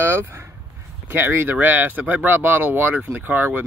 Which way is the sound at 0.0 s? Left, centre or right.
Right.